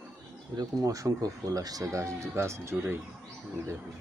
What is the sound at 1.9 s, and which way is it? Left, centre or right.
Speech, right.